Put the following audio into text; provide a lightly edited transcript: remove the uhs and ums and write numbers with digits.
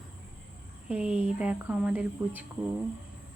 এই দেখো আমাদের পুচকু।